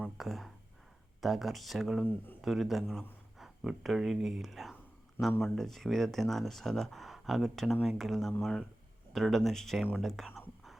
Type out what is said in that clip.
നമ്മൾക്ക് തകർച്ചകളും ദുരിതങ്ങളും വിട്ടൊഴിയുകയില്ല. നമ്മളുടെ ജീവിതത്തിൽ നിന്ന് അലസത അകറ്റണമെങ്കിൽ നമ്മൾ ദൃഢനിശ്ചയമെടുക്കണം.